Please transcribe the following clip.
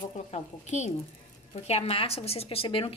Vou colocar um pouquinho, porque a massa, vocês perceberam que